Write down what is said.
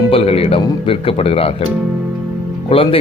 கும்பல்களிடமும் விற்கப்படுகிறார்கள். குழந்தை.